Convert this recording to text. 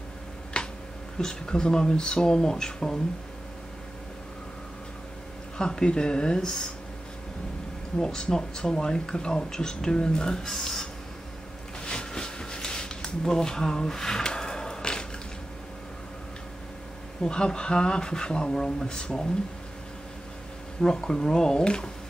Just because I'm having so much fun. Happy days. What's not to like about just doing this? We'll have half a flower on this one. Rock and roll.